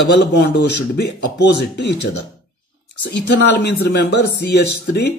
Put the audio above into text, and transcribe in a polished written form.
Double bond O should be opposite to each other. So ethanol means, remember, CH3.